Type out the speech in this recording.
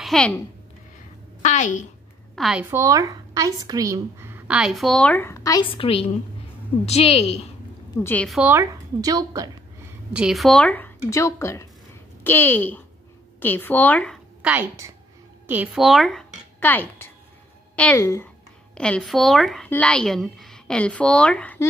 Hen. I, I for ice cream, I for ice cream. J, J for joker, J for joker. K, K for kite, K for kite. L, L for lion, L for